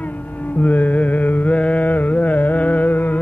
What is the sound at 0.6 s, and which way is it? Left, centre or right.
Mantra, left.